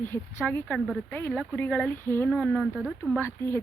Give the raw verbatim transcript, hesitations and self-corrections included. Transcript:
ಹೆಚ್ಚಾಗಿ ಕಂಡುಬರುತ್ತೆ. ಇಲ್ಲ ಕುರಿಗಳಲ್ಲಿ ಹೇನು ಅನ್ನುವಂಥದ್ದು ತುಂಬ ಅತಿ.